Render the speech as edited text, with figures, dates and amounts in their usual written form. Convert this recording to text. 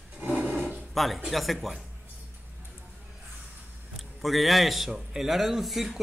Vale, ya sé cuál. Porque ya he hecho el área de un círculo.